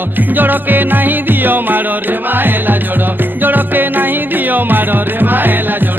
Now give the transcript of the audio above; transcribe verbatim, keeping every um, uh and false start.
ଜଡ଼କେ ନାହିଁ ଦିଅ ମାଡ଼ ରେ ମାଏଲା ଜଡ଼, ଜଡ଼କେ ନାହିଁ ଦିଅ ମାଡ଼ ରେ ମାଏଲା ଜଡ଼।